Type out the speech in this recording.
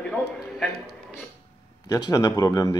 You know, and Gerçekten de problem değil.